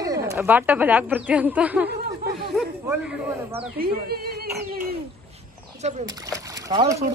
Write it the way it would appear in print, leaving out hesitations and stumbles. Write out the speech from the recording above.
ಬಾಟ ಬಲ್ಲಿ ಯಾಕೆ ಬರ್ತೀಯ ಅಂತ. ಕಾಲು.